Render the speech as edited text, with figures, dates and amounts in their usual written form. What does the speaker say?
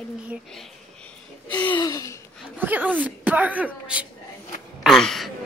In here. Look at those birds.